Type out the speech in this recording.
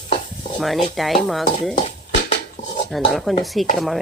மணி time ஆகுது, அதனால் கொஞ்சம் சீக்கிரமாகவே.